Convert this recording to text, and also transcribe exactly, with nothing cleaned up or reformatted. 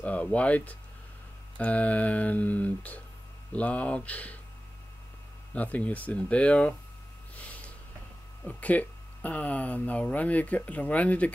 Uh, white and large. Nothing is in there. Okay, uh, now run it, run it.